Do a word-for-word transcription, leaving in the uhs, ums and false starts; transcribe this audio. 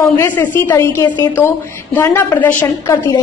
कांग्रेस इसी तरीके से तो धरना प्रदर्शन करती रही।